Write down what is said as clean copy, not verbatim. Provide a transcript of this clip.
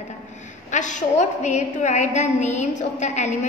था। A short way to write the names of the element.